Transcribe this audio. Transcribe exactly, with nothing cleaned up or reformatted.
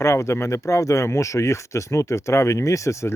Правдами, неправдами мушу їх втиснути в травень місяць.